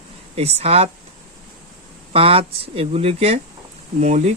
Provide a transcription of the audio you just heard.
এই 7, 5 এগুলিকে মৌলিক।